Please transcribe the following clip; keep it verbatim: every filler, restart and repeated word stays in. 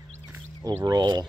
Overall.